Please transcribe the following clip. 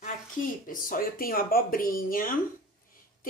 Aqui, pessoal, eu tenho abobrinha.